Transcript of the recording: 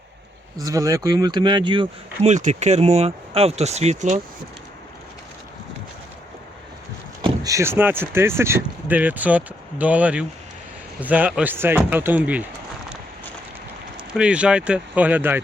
З великою мультимедією, мультикермо, автосвітло. 16 900 доларів за ось цей автомобіль. Приїжджайте, оглядайте.